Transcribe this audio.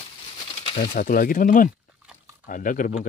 Dan satu lagi teman-teman. Ada gerbong.